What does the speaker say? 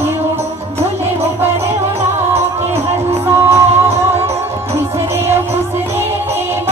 झूले वो पर उड़ा के हंसा, बिसरे खुसरे।